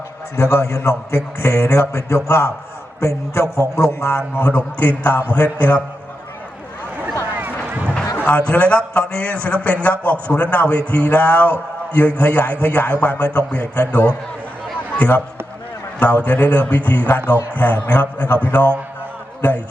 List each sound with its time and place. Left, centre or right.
0.3 s a man's voice: left
4.4 s a man's voice: left
7.3 s a sound: right
8.1 s a man's voice: left
19.4 s speech: left